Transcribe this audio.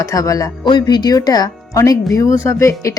কথা বলা। ওই ভিডিওটা অনেক ভিউজ হবে এটা।